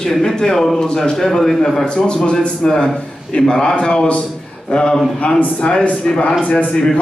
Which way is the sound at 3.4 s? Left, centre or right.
Centre.